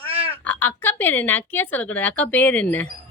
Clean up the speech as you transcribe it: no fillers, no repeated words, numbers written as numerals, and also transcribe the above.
அக்கா பேர் என்ன? அக்கியா சொல்லக்கூடாது. அக்கா பேர் என்ன?